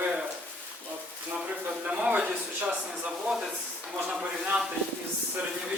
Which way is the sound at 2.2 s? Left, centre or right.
Right.